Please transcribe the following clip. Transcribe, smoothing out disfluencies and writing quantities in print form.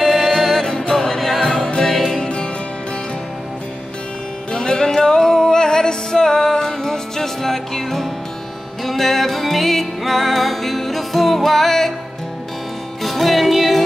I'm going out late. You'll never know I had a son who's just like you. You'll never meet my beautiful wife. 'Cause when you